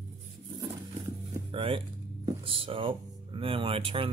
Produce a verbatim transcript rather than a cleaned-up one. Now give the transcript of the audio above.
Right? So, and then when I turn